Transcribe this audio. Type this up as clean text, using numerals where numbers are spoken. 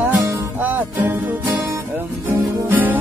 Atér.